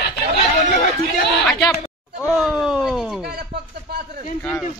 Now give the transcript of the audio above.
ओ. फक्त 5 रन.